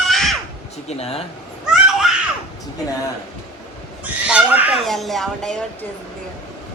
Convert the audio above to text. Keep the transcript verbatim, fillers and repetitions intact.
చికెనా? చికెనా? డైవర్ట్ అయ్యాలి, ఆమె డైవర్ట్ చేసింది.